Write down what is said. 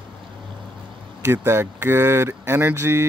Get that good energy.